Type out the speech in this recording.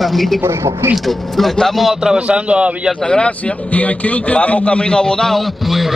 Transmite por el mosquito. Estamos atravesando a Villa Altagracia. Vamos camino a Bonao.